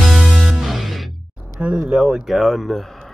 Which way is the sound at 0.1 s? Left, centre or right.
Centre.